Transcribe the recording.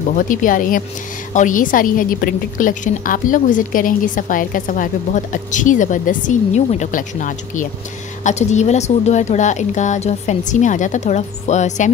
बहुत ही प्यारे हैं। और ये सारी है जी प्रिंटेड कलेक्शन। आप लोग विज़िट करेंगे सफ़ायर का, सफ़ायर पे बहुत अच्छी ज़बरदस्त सी new winter collection आ चुकी है। अच्छा जी, ये वाला सूट जो है थोड़ा इनका जो है फैंसी में आ जाता है, थोड़ा सेमी।